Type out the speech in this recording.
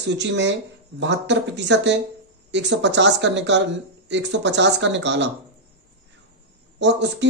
सूची में 72% है 150 का निकाला और उसकी।